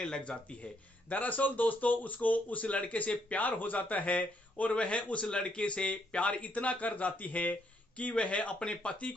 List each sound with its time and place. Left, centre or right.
0.0 s speech: centre
1.0 s a man's voice: left